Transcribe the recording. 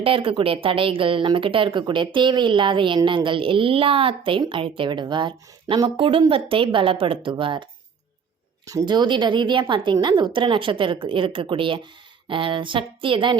இருக்கக்கூடிய தடைகள், நம்மக்கிட்ட இருக்கக்கூடிய தேவையில்லாத எண்ணங்கள் எல்லாத்தையும் அழித்து விடுவார். நம்ம குடும்பத்தை பலப்படுத்துவார். ஜோதிட ரீதியாக பார்த்தீங்கன்னா இந்த உத்திர நட்சத்திரம் இருக்கக்கூடிய சக்தியை தான்.